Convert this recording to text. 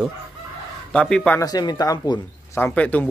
Tapi panasnya minta ampun, sampai tumbuh.